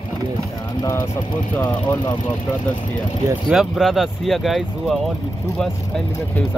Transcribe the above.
Yes. And support all of our brothers here. Yes, we have brothers here, guys, who are all YouTubers. Kindly make sure you